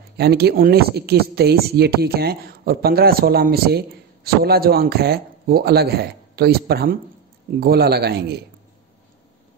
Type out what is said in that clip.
यानी कि 19, 21, 23 ये ठीक हैं और 15, 16 में से 16 जो अंक है वो अलग है, तो इस पर हम गोला लगाएंगे।